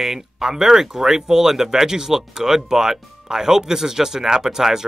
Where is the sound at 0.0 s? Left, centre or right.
Centre.